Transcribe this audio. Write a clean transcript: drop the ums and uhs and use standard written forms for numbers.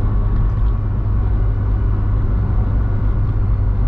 (no speech)